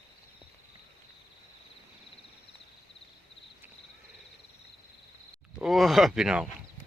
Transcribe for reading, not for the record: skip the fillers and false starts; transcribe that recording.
โอ้พี่น้อง